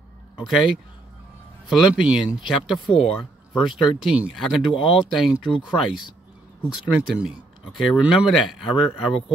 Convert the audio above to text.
Okay? Philippians chapter 4, verse 13. I can do all things through Christ who strengthened me. Okay, remember that. I